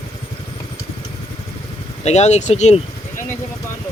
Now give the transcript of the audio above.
Tagang exogen. Ilan na siya mapalo?